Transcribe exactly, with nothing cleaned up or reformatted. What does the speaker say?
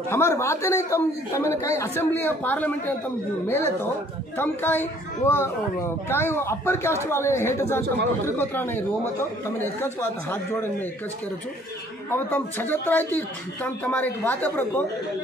हमार बातें नहीं तम तमें काई असेंबली या पार्लियामेंट तम मेले तो तम काई वो काई वो अपर कास्ट वाले हेट जान तम पत्रिकोत्रा नहीं रो मतो। तमने एक જ વાત હાથ જોડે મેં એક જ કરું છું। હવે તમ છજતરાયથી તમ તમારે એક વાત રખો।